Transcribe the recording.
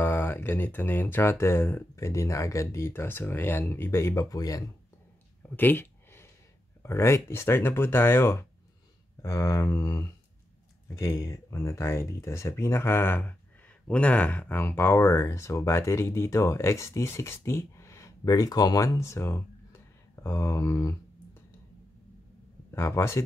Ganito na yung throttle, pwede na agad dito. So, ayan, iba-iba po yan. Okay? Alright, start na po tayo. Okay, una tayo dito sa pinaka una, ang power. So, battery dito, XT60, very common. So, positive.